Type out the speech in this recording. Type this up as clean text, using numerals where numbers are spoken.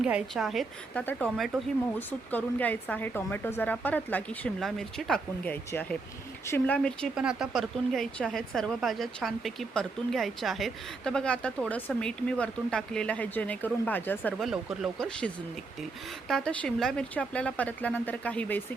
घ्यायच्या आहेत. तर आता टोमॅटोही मऊसूत करून घ्यायचा आहे. टोमॅटो जरा परतला की शिमला मिरची टाकून घ्यायची आहे. शिमला मिरची पण आता परतून घ्यायची आहेत. सर्व भाज्या छानपैकी परतून घ्यायच्या आहेत. तर बघा, आता थोडंसं मीठ मी वरतून टाकलेलं आहे, जेणेकरून भाज्या सर्व लवकर लवकर शिजून निघतील. तर आता शिमला मिरची आपल्याला परतल्यानंतर काही बेसिक